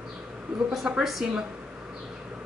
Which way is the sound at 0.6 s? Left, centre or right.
Centre.